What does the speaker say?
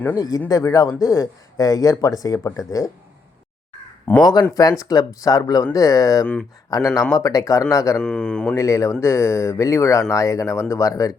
இந்த விழா வந்து ஏற்பாடு செய்யப்பட்டது. மோகன் ஃபேன்ஸ் கிளப் சார்பில் வந்து அண்ணன் அம்மாப்பேட்டை கருணாகரன் முன்னிலையில் வந்து வெள்ளி விழா நாயகனை வந்து.